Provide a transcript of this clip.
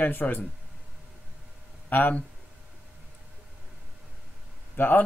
Game's frozen. There are